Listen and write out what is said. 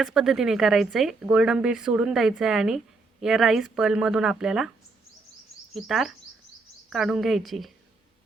याच पद्धतीने करायचं आहे. गोल्डन बीड सोडून द्यायचं आहे आणि या राईस पर्लमधून आपल्याला ही तार काढून घ्यायची.